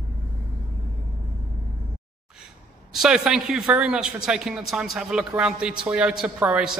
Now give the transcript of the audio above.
So thank you very much for taking the time to have a look around the Toyota Proace